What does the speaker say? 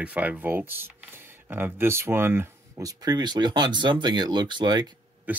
5 volts. This one was previously on something, it looks like.